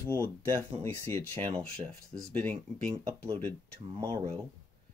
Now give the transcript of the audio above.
We'll definitely see a channel shift. This is being uploaded tomorrow.